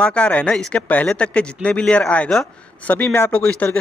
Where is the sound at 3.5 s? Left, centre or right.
Left.